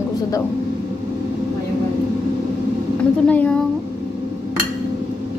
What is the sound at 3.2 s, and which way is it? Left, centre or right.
Speech, centre.